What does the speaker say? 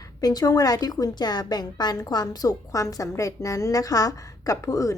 เป็นช่วงเวลาที่คุณจะแบ่งปันความสุขความสำเร็จนั้นนะคะ กับผู้อื่น